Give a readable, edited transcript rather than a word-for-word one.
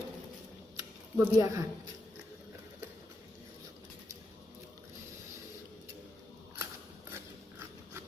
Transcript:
บัวเบียค่ะ